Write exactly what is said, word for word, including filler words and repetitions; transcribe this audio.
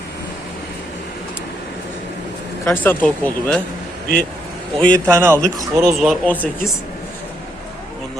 Kaç tane tavuk oldu be? Bir on yedi tane aldık. Horoz var on sekiz. Ondan